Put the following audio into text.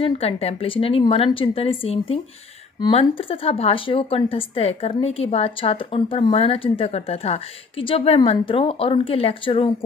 And contemplation यानी मनन चिंतन is same thing. मंत्र तथा भाष्य को कंठस्थ करने के बाद छात्र उन पर मनन चिंतन करता था कि जब वह मंत्रों और उनके लेक्चरों को।